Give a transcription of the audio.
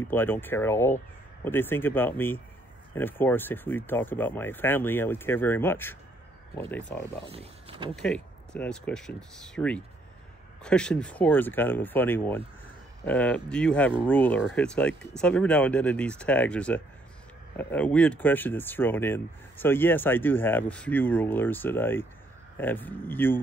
People, I don't care at all what they think about me. And of course, if we talk about my family, I would care very much what they thought about me. Okay, so that's question 3. Question 4 is a kind of a funny one. Do you have a ruler? It's like every now and then in these tags, there's a weird question that's thrown in. So yes, I do have a few rulers that I have used.